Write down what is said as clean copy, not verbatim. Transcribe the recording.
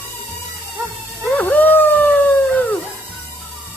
Woohoo!